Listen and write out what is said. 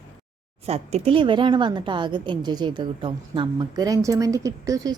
സത്യത്തിൽ ഇവരാണ് വന്നിട്ട് ആകെ എൻജോയ് ചെയ്തത് കേട്ടോ. നമുക്കൊരു എൻജോയ്മെൻറ്റ് കിട്ടുമോ?